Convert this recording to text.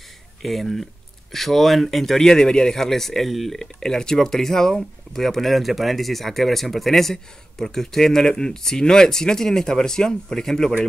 Yo en teoría debería dejarles el archivo actualizado. Voy a ponerlo entre paréntesis a qué versión pertenece, porque ustedes si no tienen esta versión, por ejemplo, por el